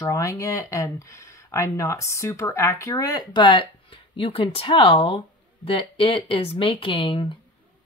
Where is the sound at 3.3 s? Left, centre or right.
Left.